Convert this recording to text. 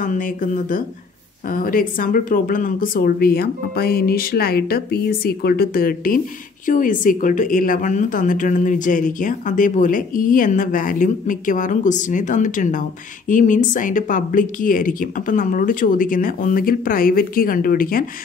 തന്നേക്കുന്നത് ഒരു example problem നമുക്ക് solve ചെയ്യാം. അപ്പോൾ ഇനീഷ്യലായിട്ട് P is equal to 13, Q is equal to 11 എന്ന് തന്നിട്ടുണ്ടെന്ന് വിചാരിക്കുക. അതേപോലെ ഇ എന്ന വാല്യൂ മിക്കവാറും ക്വസ്റ്റിനെ തന്നിട്ടുണ്ടാവും. ഇ മീൻസ് അതിന്റെ പബ്ലിക് കീ ആയിരിക്കും. അപ്പം നമ്മളോട് ചോദിക്കുന്ന ഒന്നുകിൽ പ്രൈവറ്റ് കീ കണ്ടുപിടിക്കാൻ,